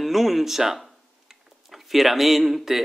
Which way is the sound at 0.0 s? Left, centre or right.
Centre.